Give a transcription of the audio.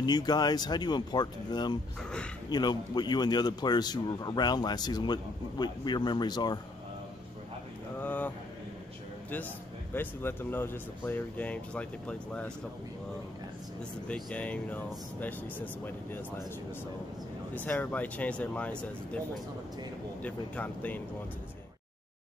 New guys, how do you impart to them, what you and the other players who were around last season, what your memories are? Just basically let them know just to play every game, just like they played the last couple. This is a big game, especially since the way they did us last year. So just have everybody change their mindset is a different kind of thing going to this game.